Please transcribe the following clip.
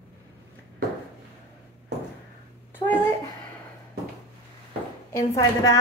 Toilet. Inside the